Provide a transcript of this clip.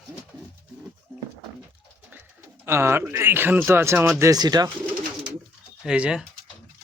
আর এইখানে তো আছে আমার দেশিটা, এই যে।